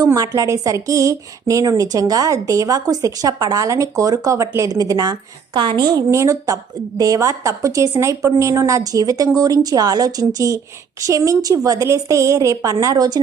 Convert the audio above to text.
మాట్లాడేసరికి నేను నిజంగా దేవాకు శిక్ష పడాలని కోరుకోవట్లేదు మిథున, కానీ నేను దేవా తప్పు చేసినా ఇప్పుడు నేను నా జీవితం గురించి ఆలోచించి క్షమించి వదిలేస్తే రేపన్న రోజున.